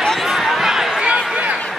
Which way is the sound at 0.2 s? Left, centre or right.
Centre.